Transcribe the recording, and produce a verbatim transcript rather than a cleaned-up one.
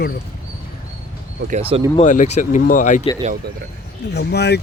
ನೋಡ್ಬೇಕು. Okay, so ನಿಮ್ಮ election, ನಿಮ್ಮ ಆಯ್ಕೆ ಯಾವುದಾದ್ರೆ? ನಮ್ಮ.